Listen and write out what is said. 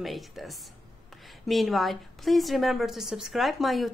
Make this. Meanwhile, please remember to subscribe my YouTube.